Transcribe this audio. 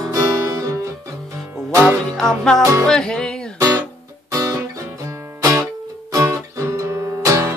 Oh, I'll be on my way.